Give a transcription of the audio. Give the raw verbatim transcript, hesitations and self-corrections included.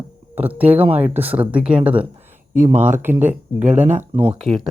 പ്രത്യേകമായിട്ട് ശ്രദ്ധിക്കേണ്ടത് ഈ മാർക്കിന്റെ ഘടന നോക്കിയിട്ട്.